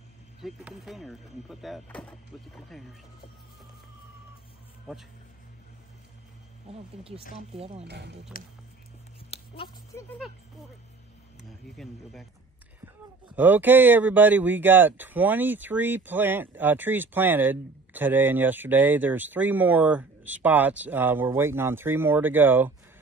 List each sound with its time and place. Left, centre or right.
0.4 s speech: centre
6.7 s speech: right
7.8 s speech: right
9.3 s a sound: left
9.9 s speech: centre
11.7 s speech: centre
13.4 s speech: centre